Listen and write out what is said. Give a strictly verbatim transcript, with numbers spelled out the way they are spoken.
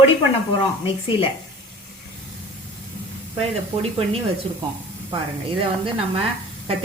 பொடி பண்ண போகிறோம் மிக்சியில். இப்போ இதை பொடி பண்ணி வச்சுருக்கோம் பாருங்கள். இதை வந்து நம்ம.